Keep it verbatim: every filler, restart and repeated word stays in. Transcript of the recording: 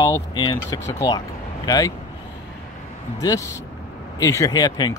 And six o'clock, okay? This is your hairpin.